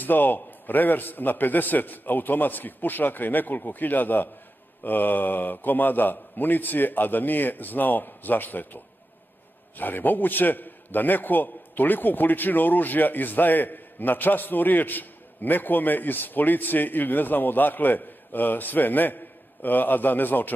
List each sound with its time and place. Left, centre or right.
0.0 s a man's voice: left